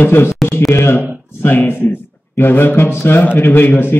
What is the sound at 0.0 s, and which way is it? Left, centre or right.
Speech, left.